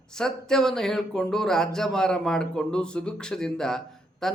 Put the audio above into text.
ಸತ್ಯವನ್ನು ಹೇಳಿಕೊಂಡು ರಾಜ್ಯಭಾರ ಮಾಡಿಕೊಂಡು ಸುಭಿಕ್ಷದಿಂದ. ತನ್ನ.